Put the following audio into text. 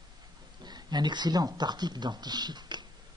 Il y a un excellent article dans Tychique.